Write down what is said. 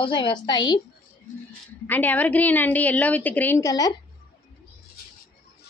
అవి వస్తాయి. And ever green అండి, yellow with green colour.